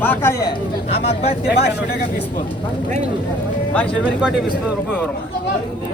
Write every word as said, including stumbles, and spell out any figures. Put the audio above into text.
পাকাইয়ে আমার বাড়িতে বাইশশো টাকা পিস পড়বে। মানুষের বাড়ি কয়টা পিস পড়বে? না।